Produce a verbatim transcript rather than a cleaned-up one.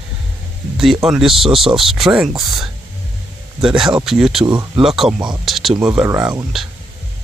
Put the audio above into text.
The only source of strength that help you to locomote, to move around.